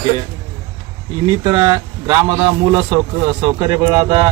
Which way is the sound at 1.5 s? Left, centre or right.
Centre.